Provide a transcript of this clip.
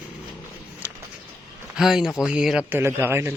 Ay, nako, hirap talaga. Kailan